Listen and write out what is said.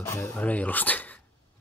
Reilusti.